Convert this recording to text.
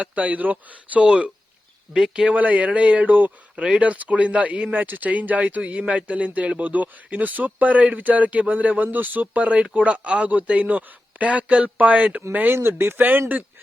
ಆಗ್ತಾ ಇದ್ರು. ಸೊ ಕೇವಲ ಎರಡೇ ಎರಡು ರೈಡರ್ಸ್ಗಳಿಂದ ಈ ಮ್ಯಾಚ್ ಚೇಂಜ್ ಆಯಿತು ಈ ಮ್ಯಾಚ್ ನಲ್ಲಿ ಅಂತ ಹೇಳ್ಬೋದು. ಇನ್ನು ಸೂಪರ್ ರೈಡ್ ವಿಚಾರಕ್ಕೆ ಬಂದ್ರೆ ಒಂದು ಸೂಪರ್ ರೈಡ್ ಕೂಡ ಆಗುತ್ತೆ. ಇನ್ನು tackle point, main defend.